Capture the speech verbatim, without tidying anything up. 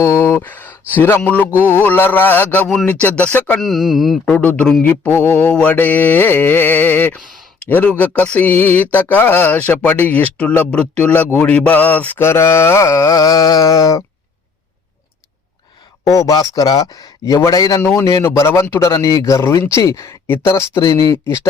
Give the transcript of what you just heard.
శిరములు గూల రాఘవునిచ దశకంఠుడు దృంగిపోవడే. ఎరుగక సీత కాశపడి ఇష్టుల భృత్యుల గుడి భాస్కర. ఓ భాస్కర, ఎవడైనను నేను బలవంతుడనని గర్వించి ఇతర స్త్రీని ఇష్ట.